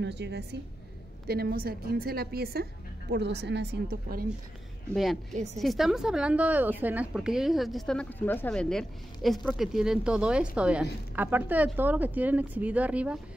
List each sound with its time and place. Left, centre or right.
0.0 s a woman's voice: right
4.9 s a woman's voice: centre
5.3 s a woman's voice: right
5.6 s a woman's voice: centre